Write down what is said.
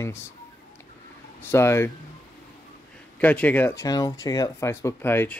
So go check out the channel, check out the Facebook page.